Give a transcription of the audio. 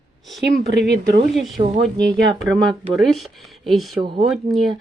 Всім привіт, друзі! Сьогодні я Примак Борис, і сьогодні.